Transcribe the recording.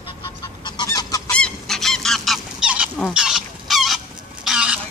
Oh.